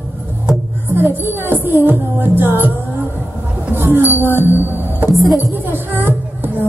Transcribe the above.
เสด็จพี่นายสิงห์ ลาวันจ๋า พี่ลาวัน เสด็จพี่เพคะ ลา